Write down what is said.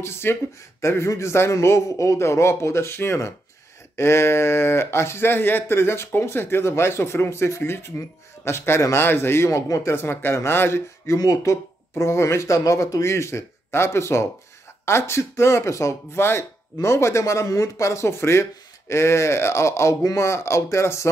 5 deve vir um design novo ou da Europa ou da China. A XRE 300 com certeza vai sofrer um facelift nas carenagens aí, alguma alteração na carenagem e o motor provavelmente da nova Twister, tá, pessoal? A Titan, pessoal, não vai demorar muito para sofrer alguma alteração.